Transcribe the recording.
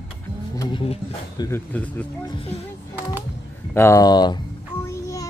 Oo. Oh yeah.